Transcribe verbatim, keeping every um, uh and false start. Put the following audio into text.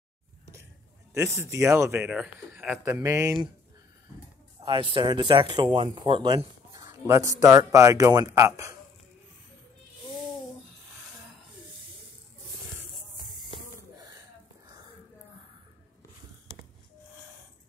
This is the elevator at the main iCenter, this actual one, Portland. Let's start by going up.